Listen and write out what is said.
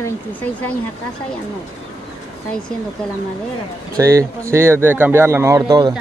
26 años a casa ya no. Está diciendo que la madera. Sí, sí, es de cambiarla mejor toda.